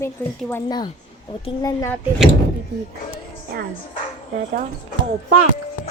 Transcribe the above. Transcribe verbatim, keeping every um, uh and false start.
twenty-one na. O, tingnan natin. Yan. Ito. Oh, pak!